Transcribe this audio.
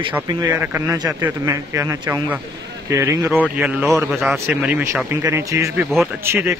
Shopping वगैरह करना चाहते हो तो मैं कहना चाहूँगा कि रिंग रोड या लोअर बाज़ार से मरी में शॉपिंग करें। चीज़ भी बहुत अच्छी देख।